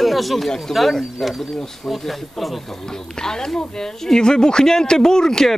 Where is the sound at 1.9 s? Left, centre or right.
Centre.